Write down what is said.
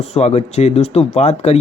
સ્વાગત છે. દોસ્તો, વાત કરીએ.